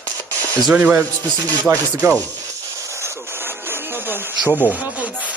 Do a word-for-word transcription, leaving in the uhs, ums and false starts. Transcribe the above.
Is there anywhere specific you'd like us to go? Trouble. Trouble. Trouble.